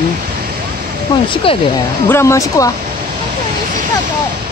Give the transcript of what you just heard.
씻어야 돼. 물 한번 씻고 와. 삼촌이 씻어줘.